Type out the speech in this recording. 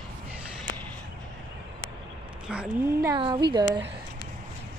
Right, now we go.